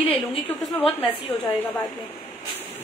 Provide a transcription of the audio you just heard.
ले लूंगी क्योंकि उसमें बहुत मैसी हो जाएगा बाद में।